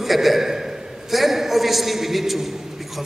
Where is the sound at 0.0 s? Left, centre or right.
Centre.